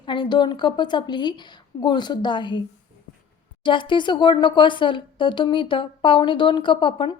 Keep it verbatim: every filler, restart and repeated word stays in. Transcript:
आणि दोन कपच आपली ही गूळसुद्धा आहे. जास्तीचं गोड नको असेल तर तुम्ही इथं पावणे दोन कप आपण.